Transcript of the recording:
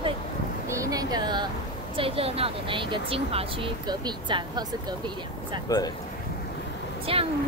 会离那个最热闹的那一个精华区隔壁站，或是隔壁两站。对。这样。